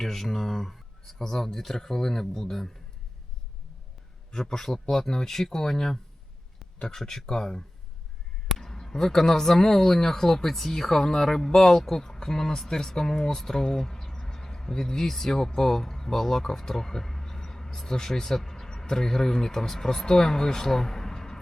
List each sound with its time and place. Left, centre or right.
0.0 s speech: centre
4.4 s speech: centre
8.6 s speech: centre
14.3 s a sound: centre
15.0 s speech: centre